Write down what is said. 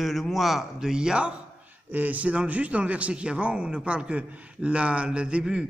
Le mois de Iyar, c'est juste dans le verset qui avant, on ne parle que le début.